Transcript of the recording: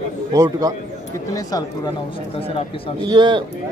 Fort का। कितने साल पुराना हो सकता है सर आपके साथ? ये?